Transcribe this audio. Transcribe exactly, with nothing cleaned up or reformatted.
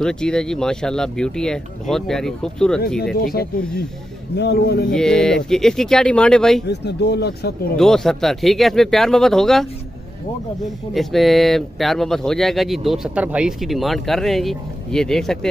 खूबसूरत चीज़ है जी, माशाल्लाह ब्यूटी है, बहुत प्यारी खूबसूरत चीज़ है, ठीक है। ये इसकी, इसकी क्या डिमांड है भाई? इसने दो लाख सत्तर। दो सत्तर, ठीक है। इसमें प्यार मोहब्बत होगा? होगा बिल्कुल, इसमें प्यार मोहब्बत हो जाएगा जी। दो सत्तर भाई इसकी डिमांड कर रहे हैं जी, ये देख सकते हैं।